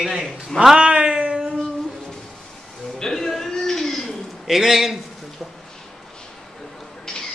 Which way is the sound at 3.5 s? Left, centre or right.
Centre.